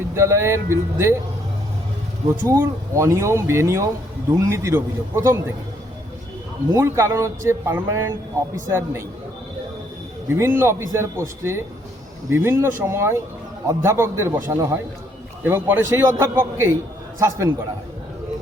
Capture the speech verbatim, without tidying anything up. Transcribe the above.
বিদ্যালয়ের বিরুদ্ধে প্রচুর অনিয়ম, বেনিয়ম, দুর্নীতির অভিযোগ প্রথম থেকে। মূল কারণ হচ্ছে পার্মানেন্ট অফিসার নেই। বিভিন্ন অফিসার পোস্টে বিভিন্ন সময় অধ্যাপকদের বসানো হয় এবং পরে সেই অধ্যাপককেই সাসপেন্ড করা হয়।